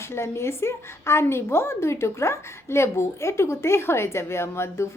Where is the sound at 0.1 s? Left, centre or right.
Left.